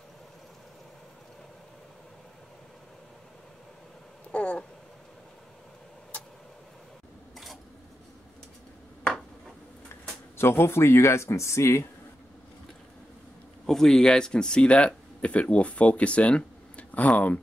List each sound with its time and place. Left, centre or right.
4.3 s a sound: centre
10.3 s speech: left
13.7 s speech: centre